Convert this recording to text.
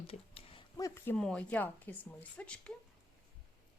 Ми п'ємо як із мисочки.